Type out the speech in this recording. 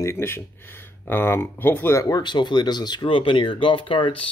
The ignition. Hopefully that works. Hopefully it doesn't screw up any of your golf carts.